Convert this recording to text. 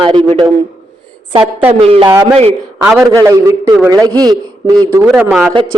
மாறிவிடும். சத்தமில்லாமல் அவர்களை விட்டு விலகி நீ தூரமாக.